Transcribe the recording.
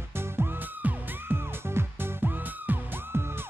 (no speech)